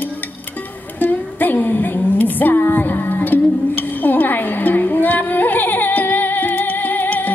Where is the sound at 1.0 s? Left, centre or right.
Left.